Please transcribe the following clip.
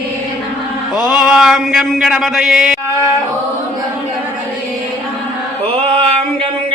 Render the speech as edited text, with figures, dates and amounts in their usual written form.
ఓం గం గణపతయే. ఓం గం.